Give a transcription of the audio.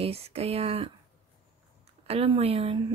Kaya, alam mo yun,